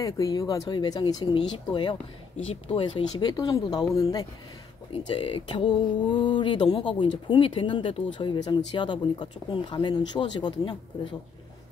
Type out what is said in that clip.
그 이유가 저희 매장이 지금 20도예요. 20도에서 21도 정도 나오는데 이제 겨울이 넘어가고 이제 봄이 됐는데도 저희 매장은 지하다 보니까 조금 밤에는 추워지거든요. 그래서